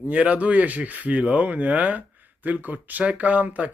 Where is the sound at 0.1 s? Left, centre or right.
Right.